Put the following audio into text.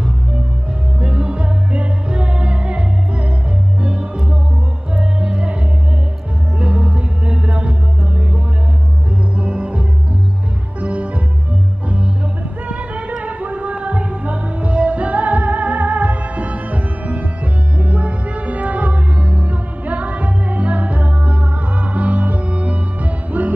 Me deslumbraste ayer, en tus ojos verdes, le pusiste trampas a mi corazón. Tropecé de nuevo con la misma piedra. En cuestión de amores nunca he de ganar. Porque